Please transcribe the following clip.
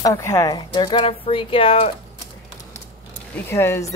Okay, they're gonna freak out because